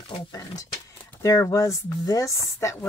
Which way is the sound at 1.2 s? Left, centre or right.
Left.